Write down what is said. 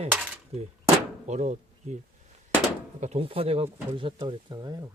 그 얼어, 아까 동파돼 갖고 버리셨다 그랬잖아요.